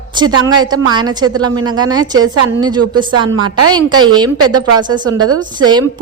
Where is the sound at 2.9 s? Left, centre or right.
Right.